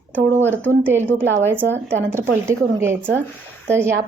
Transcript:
थोडं वरतून तेल तूप लावायचं, त्यानंतर पलटी करून घ्यायचं. तर ह्या.